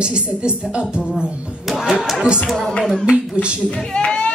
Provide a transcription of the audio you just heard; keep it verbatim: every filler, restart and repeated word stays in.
She said, this is the upper room. This is where I want to meet with you.